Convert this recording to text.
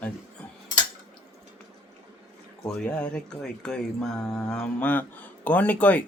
అది కోయారే కోయ్ కోయ్ మామ కోని కోయ్.